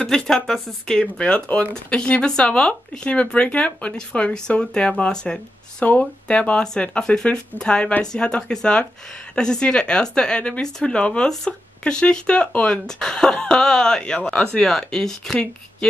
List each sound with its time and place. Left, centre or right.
0.0 s speech: centre